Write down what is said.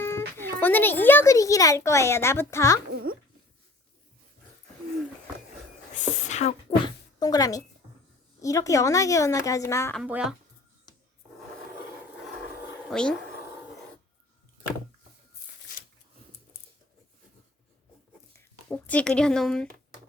오늘은 이어 그리기를 할 거예요. 나부터. 사과. 동그라미. 이렇게 연하게 연하게 하지 마. 안 보여. 오잉. 꼭지 그려놓음.